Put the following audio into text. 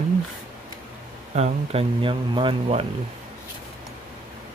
Ang kanyang manual.